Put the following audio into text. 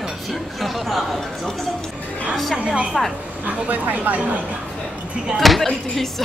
香料饭，你会不会太慢了？我刚被 NT。